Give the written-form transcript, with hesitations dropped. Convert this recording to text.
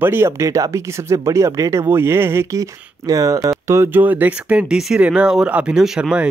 बड़ी अपडेट, अभी की सबसे बड़ी अपडेट है वो ये है कि तो जो देख सकते हैं डीसी रैना और अभिनव शर्मा है।